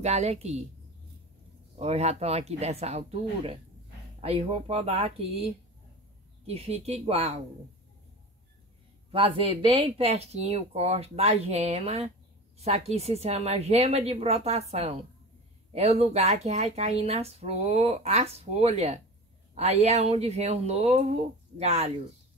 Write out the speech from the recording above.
Galho aqui. Ó, já estão aqui dessa altura. Aí vou podar aqui, que fica igual. Fazer bem pertinho o corte da gema. Isso aqui se chama gema de brotação. É o lugar que vai cair nas flores, as folhas. Aí é onde vem o novo galho.